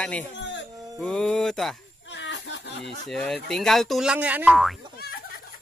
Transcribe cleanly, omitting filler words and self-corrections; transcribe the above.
Nih. Tuh. Bisa tinggal tulang ya nih.